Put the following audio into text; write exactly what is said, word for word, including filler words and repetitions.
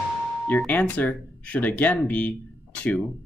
Your answer should again be two.